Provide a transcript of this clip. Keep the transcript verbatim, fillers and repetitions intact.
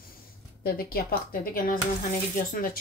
Dedik yapak dedik. En azından hani videosunu da